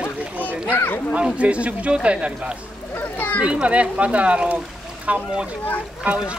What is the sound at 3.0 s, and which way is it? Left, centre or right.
Speech, left.